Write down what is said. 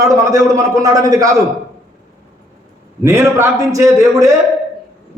మన దేవుడు మనకున్నాడు అనేది కాదు. నేను ప్రార్థించే దేవుడే.